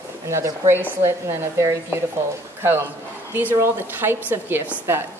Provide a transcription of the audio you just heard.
Another bracelet, and then a very beautiful comb. These are all the types of gifts that